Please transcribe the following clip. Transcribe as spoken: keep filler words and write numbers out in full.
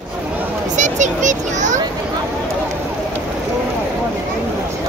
Setting video.